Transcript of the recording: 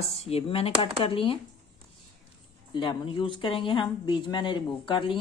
ये भी मैंने कट कर लिए हैं। लेमन यूज़ करेंगे हम, बीज मैंने रिमूव कर लिए।